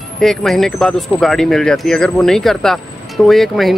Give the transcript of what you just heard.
एक महीने के बाद उसको गाड़ी मिल जाती है। अगर वो नहीं करता तो एक महीने।